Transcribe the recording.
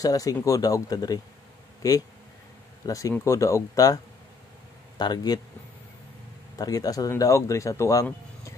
Sa alas 5 daog ta diri. Okay? Alas 5 daog ta. Target. Target asa ta daog diri sa tuang.